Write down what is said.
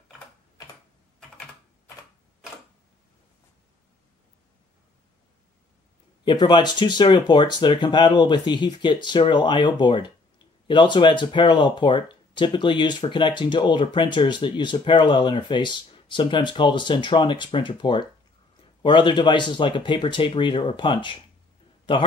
It provides two serial ports that are compatible with the Heathkit Serial I/O board. It also adds a parallel port, typically used for connecting to older printers that use a parallel interface, sometimes called a Centronics printer port, or other devices like a paper tape reader or punch. The